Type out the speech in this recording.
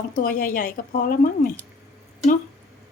ตัวใหญ่ๆก็พอแล้วมั้งนี่ เนาะ